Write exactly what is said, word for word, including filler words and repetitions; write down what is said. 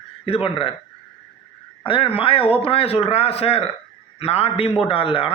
இது பண்ணுறார். அதே மாதிரி மாயா ஓப்பனாகவே சொல்கிறா, சார் நான் டீம் போட்டு ஆடல. ஆனால்.